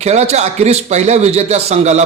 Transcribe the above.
खेळाच्या अखेरीस पहिल्या विजेत्या संघाला.